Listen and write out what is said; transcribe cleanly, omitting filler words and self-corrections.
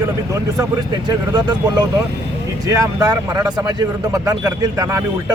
मी 2 दिवसापूर्वीच त्यांच्या विरोधातच बोललो होतो की जे आमदार मराठा समाजाच्या विरुद्ध मतदान करतील त्यांना आम्ही उलट.